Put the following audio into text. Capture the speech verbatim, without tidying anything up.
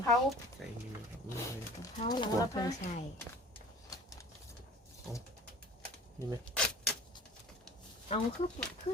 เพรา ใส่นี่เลยครับนี่เลย กะเพราแล้วก็ขึ้นฉ่าย นี่ไหม เอาคือคือ